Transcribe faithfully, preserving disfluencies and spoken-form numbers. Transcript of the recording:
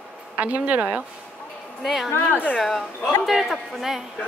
안 힘들어요? 네, 안 힘들어요. 팬들 덕분에.